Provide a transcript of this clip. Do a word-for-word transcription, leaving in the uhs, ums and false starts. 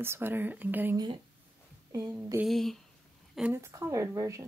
The sweater and getting it in the in its colored version.